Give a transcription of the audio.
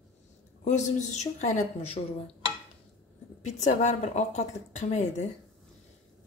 O'zimiz uchun qaynatma sho'rva. Pitsa baribir ovqatlik qilmaydi.